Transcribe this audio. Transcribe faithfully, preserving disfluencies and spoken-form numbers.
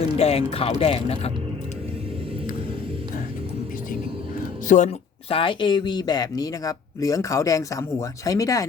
งินแดงขาวแดงนะครับ อ่าเดี๋ยวผมปิดเสียงนิดส่วนสาย AV แบบนี้นะครับ เหลืองขาวแดงสามหัวใช้ไม่ได้。